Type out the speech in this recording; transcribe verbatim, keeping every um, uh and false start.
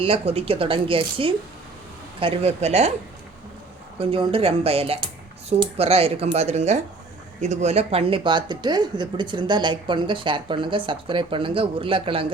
நல்லா கொதிக்க தொடங்கியாச்சு. கருவேப்பிலை கொஞ்சோண்டு, ரொம்ப இலை சூப்பராக இருக்கும் பார்த்துடுங்க. இதுபோல் பண்ணி பார்த்துட்டு இது பிடிச்சிருந்தா லைக் பண்ணுங்கள், ஷேர் பண்ணுங்கள், சப்ஸ்கிரைப் பண்ணுங்கள். உருளைக்கிழங்கு.